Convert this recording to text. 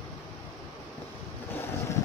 (no speech)